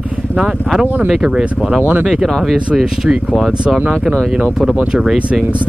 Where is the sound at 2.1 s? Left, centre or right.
Centre.